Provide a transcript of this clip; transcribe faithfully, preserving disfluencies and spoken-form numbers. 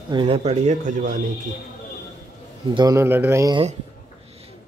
इन्हें पड़ी है खजवाने की, दोनों लड़ रहे हैं।